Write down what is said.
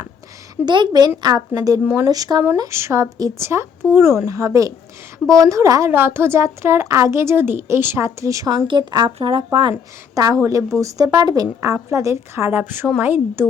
দেখবেন আপনাদের মনস্কামনা সব ইচ্ছা পূরণ হবে। বন্ধুরা, রথযাত্রার আগে যদি এই সাতটি সংকেত আপনারা পান, তাহলে বুঝতে পারবেন আপনাদের খারাপ সময় দূর।